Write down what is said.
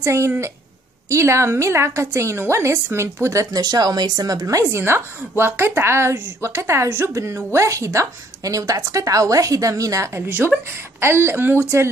إلى ملعقتين ونصف من بودرة نشا أو ما يسمى بالمايزينا، وقطعة جبن واحدة، يعني وضعت قطعة واحدة من الجبن المثلث.